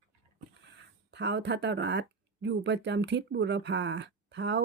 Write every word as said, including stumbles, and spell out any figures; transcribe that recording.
ท้าวธตรัฐอยู่ประจำทิศบูรพา ท้าว